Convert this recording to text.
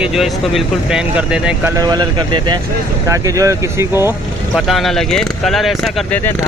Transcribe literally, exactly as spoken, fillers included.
जो इसको बिल्कुल प्लेन कर देते हैं, कलर वलर कर देते हैं ताकि जो है किसी को पता ना लगे। कलर ऐसा कर देते हैं।